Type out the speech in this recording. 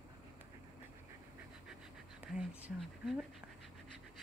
大丈夫。